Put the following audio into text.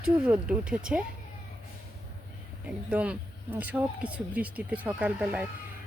প্রচুর রোদ্র উঠেছে, একদম সব কিছু বৃষ্টিতে সকালবেলায়।